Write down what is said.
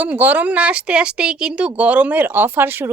গরম না আসতে আসতেই কিন্তু গরমের অফার শুরু।